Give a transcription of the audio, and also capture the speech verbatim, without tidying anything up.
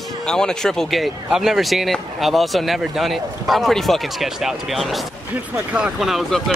I want a triple gate. I've never seen it. I've also never done it. I'm pretty fucking sketched out, to be honest. Pinched my cock when I was up there.